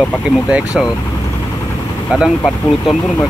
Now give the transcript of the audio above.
Pakai multi axle. Kadang 40 ton pun.